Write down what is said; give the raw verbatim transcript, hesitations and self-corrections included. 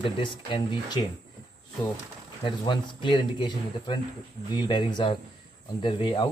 The disc and the chain. So that is one clear indication that the front wheel bearings are on their way out.